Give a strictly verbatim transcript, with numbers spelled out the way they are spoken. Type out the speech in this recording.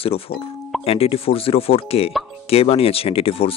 Zero four Entity four zero four কে কে বানিয়েছে entity four?